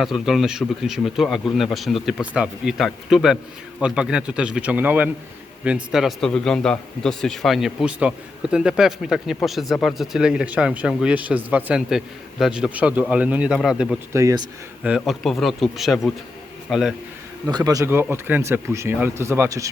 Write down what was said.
Dolne śruby kręcimy tu, a górne właśnie do tej podstawy. I tak, tubę od bagnetu też wyciągnąłem, więc teraz to wygląda dosyć fajnie, pusto. Tylko ten DPF mi tak nie poszedł za bardzo tyle, ile chciałem. Chciałem go jeszcze z 2 centy dać do przodu, ale no nie dam rady, bo tutaj jest od powrotu przewód, ale no chyba, że go odkręcę później, ale to zobaczę, czy